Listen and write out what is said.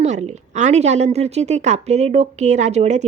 मारले आणि जालंधरचे ते कापलेले डोके राजवाड्यात.